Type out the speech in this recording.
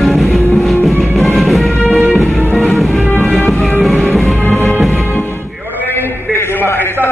De orden de Su Majestad.